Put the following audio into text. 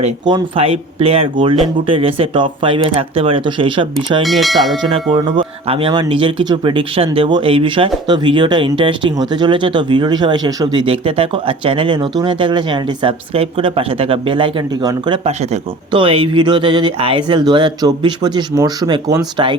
কোন 5 player golden বুটের রেসে টপ 5-এ থাকতে পারে, তো সেই সব বিষয় নিয়ে একটু আলোচনা করে নেবো। আমি আমার নিজের কিছু প্রেডিকশান দেবো এই বিষয়ে। তো ভিডিওটা ইন্টারেস্টিং হতে চলেছে, তো ভিডিওটি সবাই শেষ অবধি দেখতে থাকো। আর চ্যানেলে নতুন হয়ে থাকলে চ্যানেলটি সাবস্ক্রাইব করে পাশে থাকা বেল আইকনটিকে অন করে পাশে থেকো। তো এই ভিডিওতে যদি আইএসএল 2024-25 মরশুমে কোন স্ট্রাইকার